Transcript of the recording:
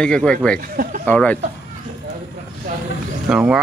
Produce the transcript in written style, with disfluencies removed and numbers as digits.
Kwek kwek. Alright.